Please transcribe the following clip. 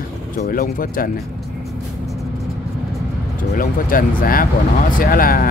Chổi lông phớt trần này. Chổi lông phớt trần giá của nó sẽ là